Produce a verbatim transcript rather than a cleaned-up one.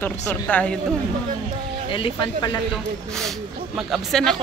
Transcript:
Tour tayo doon. Elephant pala to. Mag-absent ako.